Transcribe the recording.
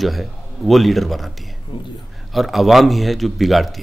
जो है वो लीडर बनाती है और अवाम ही है जो बिगाड़ती है।